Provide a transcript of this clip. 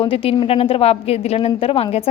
2 ते 3 मिनिटांनंतर वाफ दिल्यानंतर वांग्याचा.